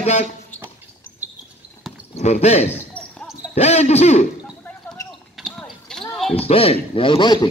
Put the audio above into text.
Cortez. 10 to shoot. It's 10. Ni Almoite.